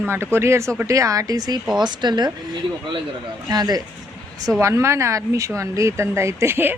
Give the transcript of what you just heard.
అనమాట. కొరియర్స్ ఒకటి, RTC, postal. అన్నిటికీ ఒకళ్ళే తిరగాల. అదే. So one man army show అండి ఇతనిది అయితే.